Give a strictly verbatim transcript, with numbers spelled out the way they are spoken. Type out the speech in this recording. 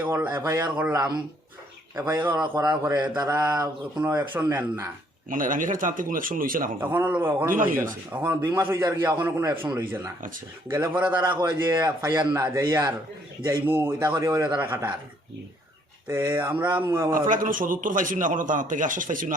FIR করলাম, FIR করার পরে তারা কোনো অ্যাকশন নেন না। মানে রাঙ্গিরখাড়ি থানাতে কোনো অ্যাকশন লইছে না এখন? এখনো এখনো লইছে না। দুই মাস হয়ে গেছে। এখনো দুই মাস হয়ে যার গিয়া এখনো কোনো অ্যাকশন লইছে না। আচ্ছা। গেলে পরে তারা কয় যে ফাইয়ার না, যাইয়ার যাইমু, ইটা করে করে তারা খাটার। তে আমরা আপনারা কোনো সদুত্তর পাইছেন না এখনো থানার থেকে, আশ্বাস পাইছেন না?